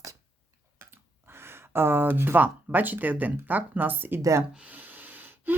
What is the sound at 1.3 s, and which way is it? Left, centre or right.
Speech, right.